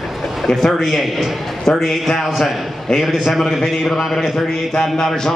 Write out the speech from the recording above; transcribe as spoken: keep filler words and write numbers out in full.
Get thirty-eight, thirty-eight thousand. Eight, look at seven, look at fifty, look at thirty-eight thousand dollars.